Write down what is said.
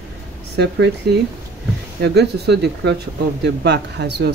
Separately, you're going to sew the crotch of the back as well.